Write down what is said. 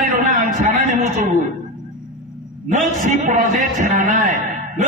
Rokno ang sanani muchungo. Nwng si project swnamnai, nwng.